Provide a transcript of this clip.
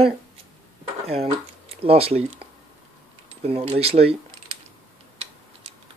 And lastly, but not leastly,